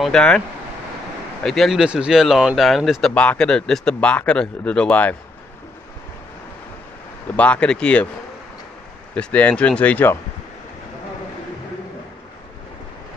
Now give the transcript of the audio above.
Long time. I tell you this was here a long time. This the back of the wife. The back of the cave. This the entrance right here.